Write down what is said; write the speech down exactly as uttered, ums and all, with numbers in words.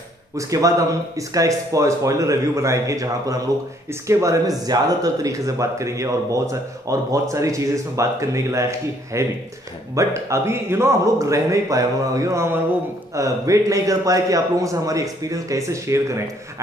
उसके बाद हम इसका एक स्पॉइलर रिव्यू बनाएंगे जहां पर हम लोग इसके बारे में ज़्यादातर तरीके से बात करेंगे और बहुत सा, और बहुत सारी चीज़ें इसमें बात करने के लायक ही है भी। बट अभी you know हम लोग रह नहीं पाए, you know हम वो वेट नहीं कर पाए कि आप लोगों से हमारी एक्सपीरियंस कैसे शेयर करें।